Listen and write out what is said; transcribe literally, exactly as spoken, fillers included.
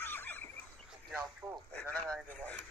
ꯌꯥꯎꯊꯨ ꯀꯩꯅꯣ ꯅꯪ ꯉꯥꯡꯉꯤꯗꯨꯕꯣ?